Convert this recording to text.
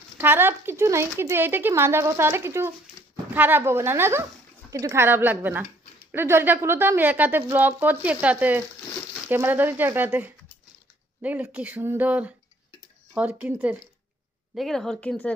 খারাপ কিছু নাই, কিন্তু এইটা কি মাজা ঘষা হলে কিছু খারাপ হবে না, না গো, কিছু খারাপ লাগবে না। এটা জরিটা খুলো তো, আমি এক হাতে ব্লগ করছি, একটা হাতে ক্যামেরা ধরেছি, একটা হাতে। দেখলে কি সুন্দর হরকিন্সের, দেখলে হরকিন্সের।